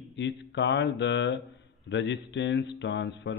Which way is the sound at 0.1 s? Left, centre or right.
Left.